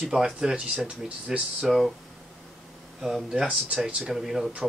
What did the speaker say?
By 30 centimeters this, so the acetates are going to be another problem.